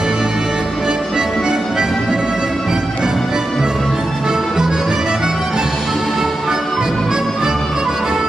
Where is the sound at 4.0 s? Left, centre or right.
Right.